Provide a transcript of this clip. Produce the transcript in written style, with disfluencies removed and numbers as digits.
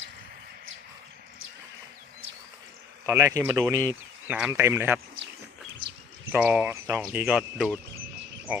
ตอนแรกที่มาดูนี่น้ำเต็มเลยครับ ก็เจ้าของที่ก็ดูด ออก